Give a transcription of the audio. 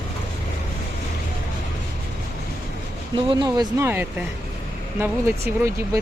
Ну, воно, ви знаєте, на вулиці вроді би.